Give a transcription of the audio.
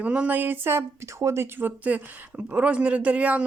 Воно на яйце підходить, от, розміри дерев'яного.